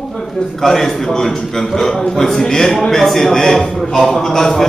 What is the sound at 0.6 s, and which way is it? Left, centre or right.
A man's voice, centre.